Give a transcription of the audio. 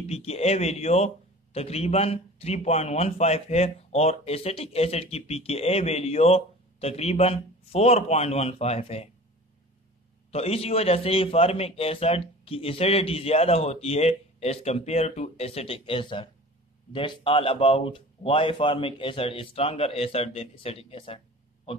pKa value तकरीबन 3.15 है और एसिटिक एसिड की pKa value तकरीबन 4.15 है। तो इसी वजह से ही फॉर्मिक एसिड की एसिडिटी ज़्यादा होती है as compare to acetic acid. That's all about why formic acid is stronger acid than acetic acid.